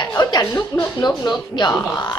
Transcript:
Ôi trời, nước nước nước nước giỏi.